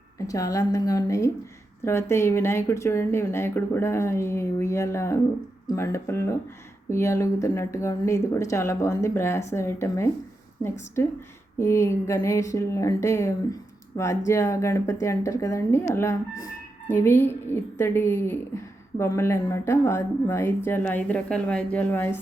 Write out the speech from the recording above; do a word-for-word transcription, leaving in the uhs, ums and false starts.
చాలా అందంగా ఉన్నాయి. తర్వాత ఈ వినాయకుడు చూడండి, వినాయకుడు కూడా ఈ ఉయ్యాల మండపంలో ఉయ్యాల ఊగుతున్నట్టుగా ఉండి ఇది కూడా చాలా బాగుంది, బ్రాస్ ఐటమే. నెక్స్ట్ ఈ గణేష్ అంటే వాద్య గణపతి అంటారు కదండి, అలా ఇవి ఇత్తడి బొమ్మలు అనమాట. వా వాయిద్యాలు ఐదు రకాల వాయిద్యాలు వాయిస్తూ.